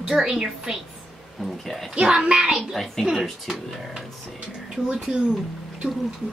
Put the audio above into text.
Dirt in your face. Okay. You are mad at you. I think there's two there. Let's see here. 2, 2, 2.